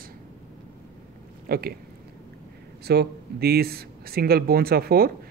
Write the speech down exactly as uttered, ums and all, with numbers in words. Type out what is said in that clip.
Okay, so these single bones are four.